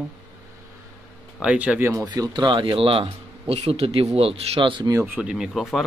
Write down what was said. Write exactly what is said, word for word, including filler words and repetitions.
Aici avem o filtrare la o sută de volți, șase mii opt sute de microfarad.